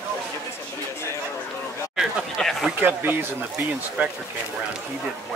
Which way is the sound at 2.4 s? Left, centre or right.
Centre.